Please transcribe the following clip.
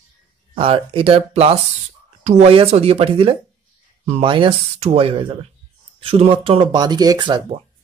আর এটার plus two Y আছে, ওদিকে পাঠিয়ে দিলে minus two Y হয়ে যাবে। শুধুমাত্র আমরা বাঁদিকে এক্স রাখবো।